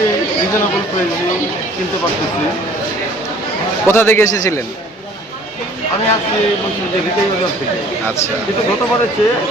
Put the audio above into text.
Reasonable প্রাইসে কিনতে পারতেছি। কোথা থেকে এসেছিলেন? আমি আজকে বলছি যে রিকাই বাজার থেকে। আচ্ছা। কিন্তু গতবারের চেয়ে।